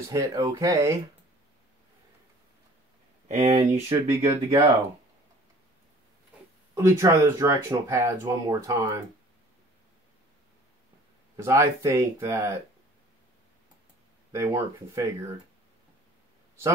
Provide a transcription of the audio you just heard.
Hit OK, and you should be good to go. Let me try those directional pads one more time, because I think that they weren't configured.